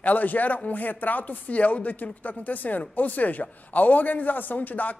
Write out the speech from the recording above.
Ela gera um retrato fiel daquilo que está acontecendo. Ou seja, a organização te dá a